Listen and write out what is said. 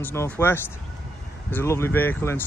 Northwest. There's a lovely vehicle in.